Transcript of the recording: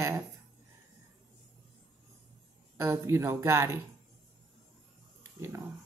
Of, you know, Gotti, you know.